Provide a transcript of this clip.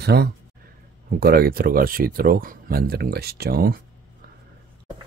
그래서 손가락이 들어갈 수 있도록 만드는 것이죠.